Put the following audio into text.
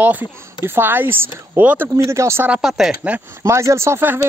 E faz outra comida que é o sarapaté, né? Mas ele só fervendo.